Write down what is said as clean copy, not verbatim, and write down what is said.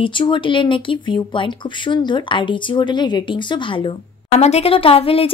রিচু হোটেলের নাকি view point খুব সুন্দর, আর রিচু হোটেলের রেটিংসও ভালো। আমাদেরকে তো ট্রাভেল।